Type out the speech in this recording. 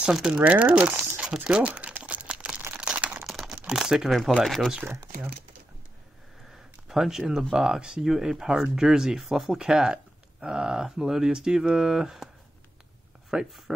Something rare. Let's go. Be sick if I can pull that ghost rare. Yeah. Punch in the Box, UA Power Jersey, Fluffal Cat, Melodious Diva, Fright.